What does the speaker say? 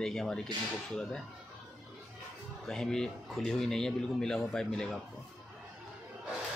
देखिए हमारी कितनी खूबसूरत है, कहीं भी खुली हुई नहीं है, बिल्कुल मिला हुआ पाइप मिलेगा आपको।